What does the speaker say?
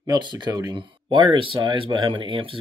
Melts the coating. Wire is sized by how many amps is